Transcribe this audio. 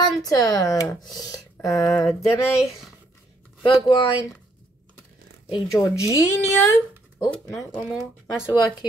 Hunter, Deme, Bergwijn, a Jorginho. Oh, no, one more. Masuaku.